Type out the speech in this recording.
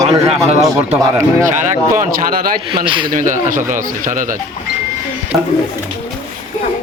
মানুষ আসা যাওয়া করতে পারে না। সারাক্ষণ সারা রাত মানুষ এটা আসা যাওয়া আছে, সারা রাত।